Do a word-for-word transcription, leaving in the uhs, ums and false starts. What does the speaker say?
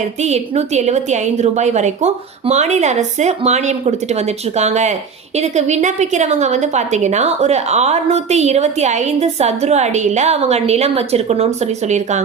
எட்நூத்தி எழுபத்தி ஐந்து ரூபாய் வரைக்கும் மாநில அரசு மானியம் கொடுத்துட்டு வந்துட்டு இருக்காங்க. இதுக்கு விண்ணப்பிக்கிறவங்க வந்து பார்த்தீங்கன்னா ஒரு ஆறுநூத்தி இருபத்தி ஐந்து சதுர அடியில் அவங்க நிலம் வச்சிருக்கணும்னு சொல்லி சொல்லியிருக்காங்க.